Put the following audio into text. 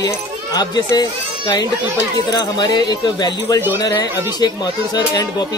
आप जैसे kind people की तरह हमारे एक वैल्यूबल डोनर हैं अभिषेक माथुर सर एंड Gopi.